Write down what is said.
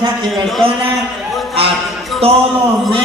Gilbertona, a todos.